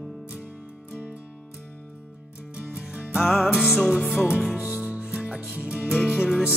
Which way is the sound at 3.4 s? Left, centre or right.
Centre.